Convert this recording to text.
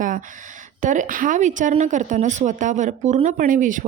का? तर हा विचार न करताना स्वतःवर पूर्णपणे विश्वास.